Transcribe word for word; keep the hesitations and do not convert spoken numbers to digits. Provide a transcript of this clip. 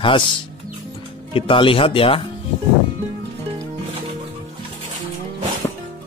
Khas. Kita lihat ya.